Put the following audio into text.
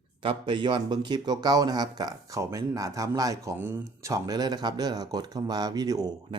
กลับไปย้อนเบิ่งคลิปเก่าๆนะครับก็เข้าไปหน้าไทม์ไลน์ของช่องได้เลยนะครับเด้อกดคำว่าวิดีโอนะ